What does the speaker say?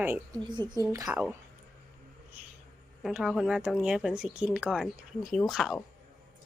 สิกินข้าว น้องทองเพิ่นมาตรงนี้ เพิ่นสิกินก่อน เพิ่นหิวข้าว